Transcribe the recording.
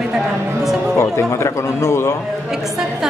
Cambia. Entonces, o te encontrás con un nudo. Exactamente.